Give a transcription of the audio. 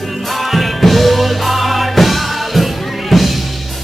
I wholeheartedly agree.